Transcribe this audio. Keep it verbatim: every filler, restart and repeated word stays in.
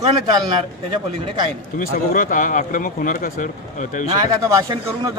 दुकानं चालणार, त्याच्या पलीकडे काही नाही. तुम्ही सभागृहात आ- आक्रमक होणार का सर अ, त्या विषयी? नाही, आता भाषण करूनच.